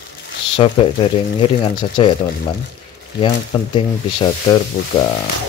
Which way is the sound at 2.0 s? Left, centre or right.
Centre.